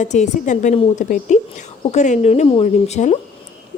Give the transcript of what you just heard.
చేసి దానిపైన మూత పెట్టి ఒక 2 నుండి 3 నిమిషాలు.